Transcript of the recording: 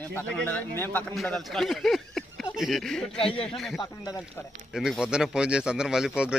మేము పక్కన ఉండదలుచుకోవాలి. ట్రై చేసినా మేము పక్కన ఉండదలుచుకోవాలి. ఎందుకు పొద్దున్న ఫోన్ చేసి అందరం మళ్ళీ ప్రోగ్రామ్.